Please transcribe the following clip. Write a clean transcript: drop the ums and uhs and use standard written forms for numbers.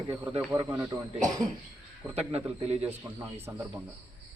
హృదయపూర్వకమైనటువంటి కృతజ్ఞతలు తెలియజేసుకుంటున్నాం ఈ సందర్భంగా.